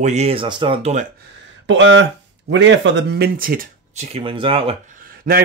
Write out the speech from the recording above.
Years, I still haven't done it. But we're here for the minted chicken wings, aren't we? Now,